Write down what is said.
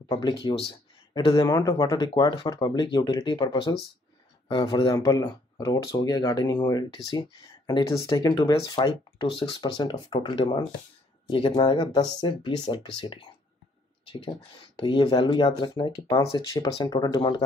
Public use. It is the amount of water required for public utility purposes, for example roads हो गया, gardening हो गया, etc. And it is taken to be as 5 to 6% of total demand. ये कितना आएगा? 10 से 20 LPCD। ठीक है, तो ये वैल्यू याद रखना है कि 5 से 6% टोटल डिमांड का।